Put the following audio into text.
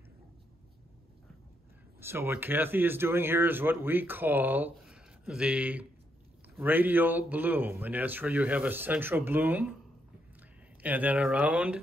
So what Kathy is doing here is what we call the radial bloom, and that's where you have a central bloom, and then around